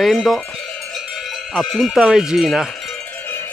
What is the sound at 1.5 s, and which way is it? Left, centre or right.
Speech, centre.